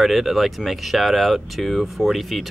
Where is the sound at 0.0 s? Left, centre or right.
Centre.